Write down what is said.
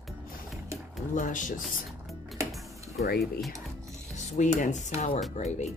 Luscious gravy. Sweet and sour gravy.